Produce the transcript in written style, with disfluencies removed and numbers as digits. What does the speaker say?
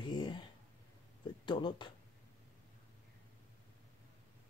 Here, the dollop.